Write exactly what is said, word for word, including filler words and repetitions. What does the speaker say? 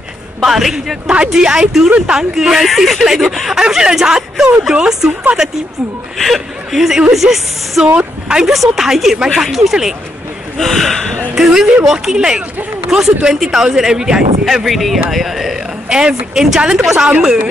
Baring je aku. Tadi I turun tangga yang six flight tu, I macam nak jatuh doh. Sumpah tak tipu. Because it was just so, I'm just so tired. My kaki macam like, because we've been walking like close to twenty thousand every day, I'd say. Every day, yeah, yeah, yeah, yeah. Every, and jalan tu pun sama.